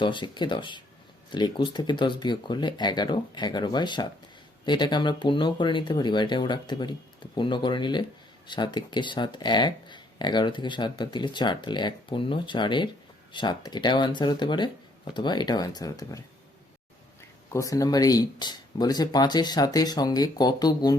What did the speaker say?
10 একে 10। তাহলে 21 থেকে 10 বিয়োগ করলে 11, 11/7। তো এটাকে আমরা পূর্ণও করে নিতে পারি বা এটাও রাখতে পারি। তো পূর্ণ করে নিলে 7 একে 7 1, 11 থেকে 7 বাদ দিলে 4, তাহলে 1 পূর্ণ 4-এর 7। এটাও অ্যান্সার হতে পারে অথবা এটাও অ্যান্সার হতে পারে। কোশ্চেন নাম্বার 8 বলেছে 5-এর 7-এর সঙ্গে কত গুণ